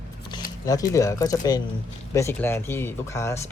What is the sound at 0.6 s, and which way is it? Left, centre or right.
Speech, centre.